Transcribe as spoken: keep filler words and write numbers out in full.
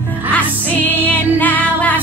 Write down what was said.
I see it now. I